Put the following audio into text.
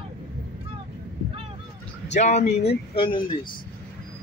Caminin önündeyiz.